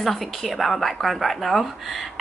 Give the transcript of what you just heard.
There's nothing cute about my background right now.